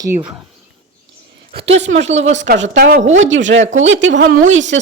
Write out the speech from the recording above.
Хтось, можливо, скаже, та годі вже, коли ти вгамуєшся.